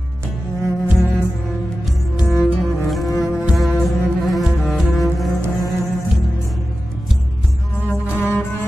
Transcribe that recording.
(no speech)